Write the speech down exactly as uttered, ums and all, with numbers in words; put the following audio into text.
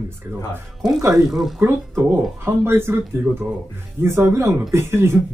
ですけど、はい、今回このクロットを販売するっていうことをインスタグラムのページ。